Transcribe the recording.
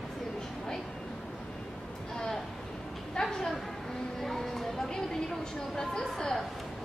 Следующий слайд. Также во время тренировочного процесса